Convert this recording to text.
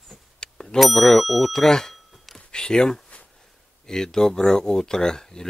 Доброе утро всем и доброе утро.